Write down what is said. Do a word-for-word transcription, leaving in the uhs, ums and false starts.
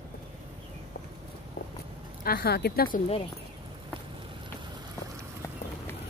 आहा, कितना सुंदर है।